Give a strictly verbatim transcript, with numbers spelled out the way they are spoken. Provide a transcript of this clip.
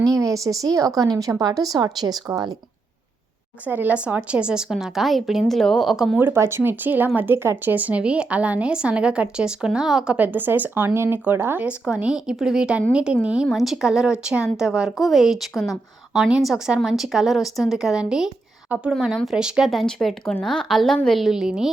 అన్నీ వేసేసి ఒక నిమిషం పాటు సాట్ చేసుకోవాలి. ఒకసారి ఇలా సాట్ చేసేసుకున్నాక ఇప్పుడు ఇందులో ఒక మూడు పచ్చిమిర్చి ఇలా మధ్య కట్ చేసినవి, అలానే సన్నగా కట్ చేసుకున్న ఒక పెద్ద సైజ్ ఆనియన్ని కూడా వేసుకొని ఇప్పుడు వీటన్నిటిని మంచి కలర్ వచ్చేంత వరకు వేయించుకుందాం. ఆనియన్స్ ఒకసారి మంచి కలర్ వస్తుంది కదండి, అప్పుడు మనం ఫ్రెష్గా దంచి పెట్టుకున్న అల్లం వెల్లుల్లిని.